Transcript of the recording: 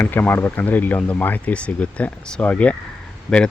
ಮಾಡ್ಬೇಕಂದ್ರೆ ಇಲ್ಲಿ ಒಂದು ಮಾಹಿತಿ ಸಿಗುತ್ತೆ. ಸೊ ಹಾಗೆ ಬೇರೆ.